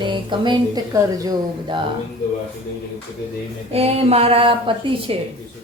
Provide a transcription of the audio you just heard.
Comment કરજો બધા. એ મારા પતિ છે.